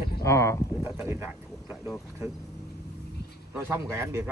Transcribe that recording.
Người ta tới rải thuốc rải đồ các thứ. Rồi xong cái anh biết.